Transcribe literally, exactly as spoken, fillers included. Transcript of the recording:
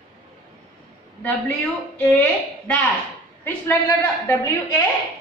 W A dash. Which letter? W A.